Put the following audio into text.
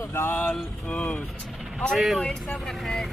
दाल, तेल। ऑयल सब रखा है।